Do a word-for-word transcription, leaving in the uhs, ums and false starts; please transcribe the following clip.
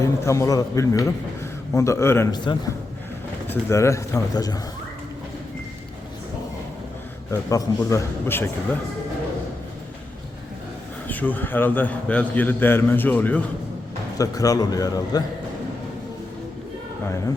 Tam olarak bilmiyorum. Onu da öğrenirsen sizlere tanıtacağım. Evet, bakın burada bu şekilde. Şu herhalde beyaz geli değirmenci oluyor. Bu da kral oluyor herhalde. Aynen.